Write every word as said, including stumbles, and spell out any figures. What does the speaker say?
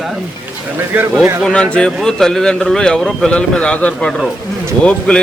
ఓపిక ఉన్నంత సేపు తల్లిదండ్రులు ఎవరు పిల్లల మీద ఆధారపడరు. ఓపిక.